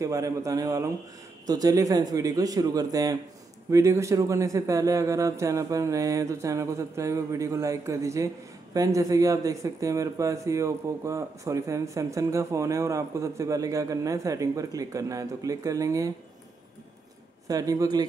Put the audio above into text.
के बारे में बताने वाला हूं। तो चलिए फ्रेंड्स, वीडियो को शुरू करते हैं। वीडियो को शुरू करने से पहले अगर आप चैनल पर नए हैं तो चैनल को सब्सक्राइब और वीडियो को लाइक कर दीजिए। फ्रेंड्स, जैसे कि आप देख सकते हैं मेरे पास ये ओप्पो का सॉरी फ्रेंड्स सैमसंग का फ़ोन है और आपको सबसे पहले क्या करना है, सेटिंग पर क्लिक करना है। तो क्लिक कर लेंगे। सेटिंग पर क्लिक।